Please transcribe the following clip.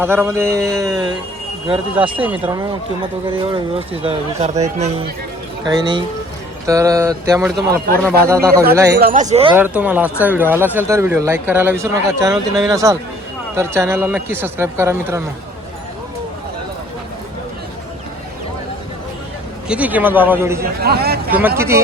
बाजारामध्ये गर्दी जास्त आहे मित्रांनो. किंमत वगैरे एवढं व्यवस्थित विचारता येत नाही, काही नाही. तर त्यामुळे तुम्हाला पूर्ण बाजार दाखवलेला आहे. जर तुम्हाला आजचा व्हिडिओ आला असेल तर व्हिडिओ लाईक करायला विसरू नका. चॅनलवरती नवीन असाल तर चॅनलला नक्की सबस्क्राईब करा मित्रांनो. किती किंमत बाबा जोडीची? किंमत किती?